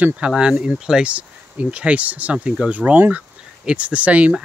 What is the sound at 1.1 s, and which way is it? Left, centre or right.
Speech, right.